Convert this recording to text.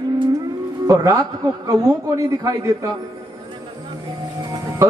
और रात को कौओं को नहीं दिखाई देता।